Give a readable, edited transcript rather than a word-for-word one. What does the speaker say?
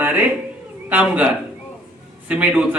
करणारे कामगार, सिमेंट.